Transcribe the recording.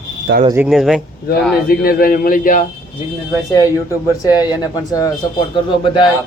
તો હાલો જિજ્ઞેશભાઈ. જો અમને જિજ્ઞેશભાઈને મળી ગયા. જિજ્ઞેશભાઈ છે, યુટ્યુબર છે, એને પણ સપોર્ટ કરજો બધા.